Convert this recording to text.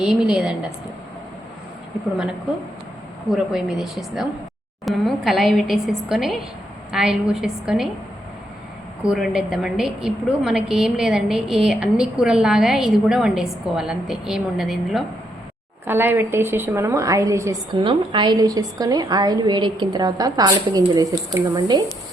ఏమీ లేదండి అసలు. ఇప్పుడు మనకు కూర పొయ్యి మీద వేసేద్దాం. మనము కళాయి పెట్టేసేసుకొని ఆయిల్ పోసేసుకొని కూర వండేద్దామండి. ఇప్పుడు మనకి ఏం లేదండి, అన్ని కూరల్లాగా ఇది కూడా వండేసుకోవాలి అంతే, ఏముండదు ఇందులో. కళాయి పెట్టేసేసి మనము ఆయిల్ వేసేసుకుందాం. ఆయిల్ వేసేసుకొని ఆయిల్ వేడెక్కిన తర్వాత తాలింపు గింజలు వేసేసుకుందామండి.